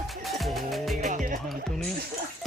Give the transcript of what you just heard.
โอ้โห ตรงนี้